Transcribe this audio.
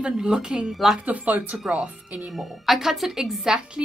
Even looking like the photograph anymore. I cut it exactly